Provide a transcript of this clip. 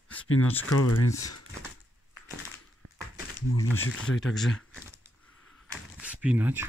Wspinaczkowe, więc można się tutaj także wspinać.